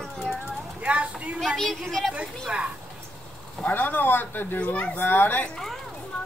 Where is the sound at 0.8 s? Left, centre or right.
Right.